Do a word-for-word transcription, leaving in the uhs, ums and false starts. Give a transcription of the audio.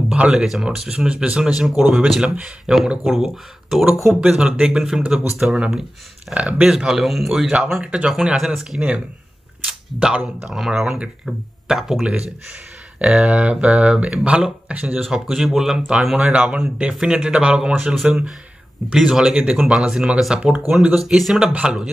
ভালো লেগেছে আমার। Special special mention করবো ভেবেছিলাম এবং ওটা করবো, তো ওটা খুব বেশ ভালো। দেখবেন ফিল্মটা তো বুঝতে পারবেন আপনি, বেশ ভালো। এবং ওই রাবণ ক্যারেক্টার যখনই আসে না স্ক্রিনে, দারুণ দারুণ। আমার রাবণ ক্যারেক্টারটা ব্যাপক লেগেছে, ভালো অ্যাকশন, যে সব কিছুই বললাম। তো আমি মনে হয় রাবণ ডেফিনেটলি একটা ভালো commercial film. Please হলে গিয়ে দেখুন, বাংলা সিনেমাকে সাপোর্ট করুন, because এই সিনেমাটা ভালো।